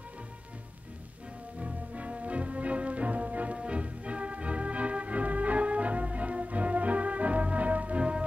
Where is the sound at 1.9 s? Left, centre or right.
Right.